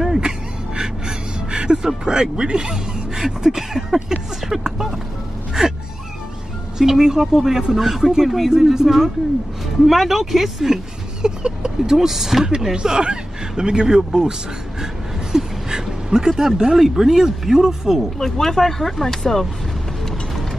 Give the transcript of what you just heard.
It's a prank, Brittany. The camera is recording. So you made me hop over there for no freaking reason just now? Man, don't kiss me. You're doing stupidness. Sorry. Let me give you a boost. Look at that belly. Brittany is beautiful. Like, what if I hurt myself?